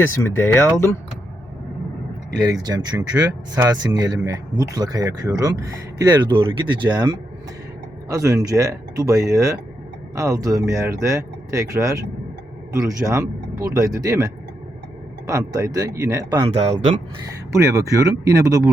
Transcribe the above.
Vitesimi D'ye aldım. İleri gideceğim çünkü. Sağ sinyalimi mutlaka yakıyorum. İleri doğru gideceğim. Az önce dubayı aldığım yerde tekrar duracağım. Buradaydı değil mi? Banttaydı. Yine bandı aldım. Buraya bakıyorum. Yine bu da.